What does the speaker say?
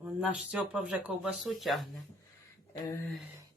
Наш Стьопа вже ковбасу тягне.